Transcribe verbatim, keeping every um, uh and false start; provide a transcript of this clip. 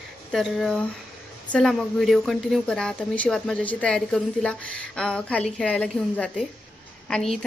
तर अ, चला मग व्हिडिओ कंटिन्यू करा. आता मी शिवात्मजाची तयारी करून तिला अ, खाली खेळायला घेऊन जाते आणि इथं.